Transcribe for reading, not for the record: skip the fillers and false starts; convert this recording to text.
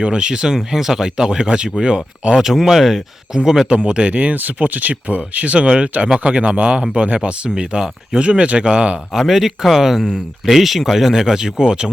이런 시승 행사가 있다고 해가지고요. 정말 궁금했던 모델인 스포츠 치프 시승을 짤막하게나마 한번 해봤습니다. 요즘에 제가 아메리칸 레이싱 관련해가지고